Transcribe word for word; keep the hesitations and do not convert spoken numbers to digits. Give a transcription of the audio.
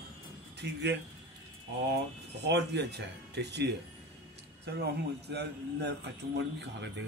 ठीक है, और बहुत ही अच्छा है, टेस्टी है। चलो हम इसका कचूमर भी खा के देखें।